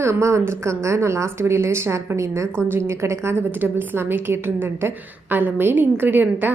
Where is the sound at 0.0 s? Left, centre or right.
Right.